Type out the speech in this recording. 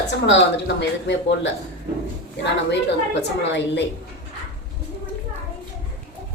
பச்சை மிளகா வந்துட்டு நம்ம எதுக்குமே போடல. ஏன்னா நம்ம வீட்டில் வந்துட்டு பச்சை மிளகா இல்லை.